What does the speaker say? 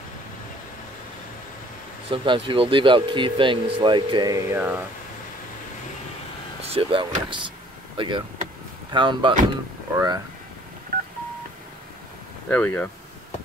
Sometimes people leave out key things like a, let's see if that works, like a pound button or a, there we go.